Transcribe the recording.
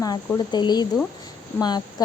నాకు కూడా తెలియదు. మా అక్క.